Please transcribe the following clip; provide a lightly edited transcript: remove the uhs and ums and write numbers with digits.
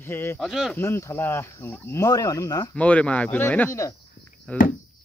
हजुर। नुन थला मौरे भनौँ न। मौरेमा आइपुग्यौँ होइन। ल।